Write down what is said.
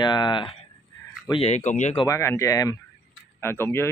Quý vị cùng với cô bác anh chị em, cùng với.